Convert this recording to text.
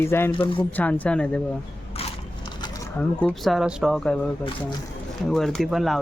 Design पण खूप छान छान आहे ते बघा. आणि खूप सारा स्टॉक आहे बघा त्याच्यामध्ये. आणि वरती पण लाव.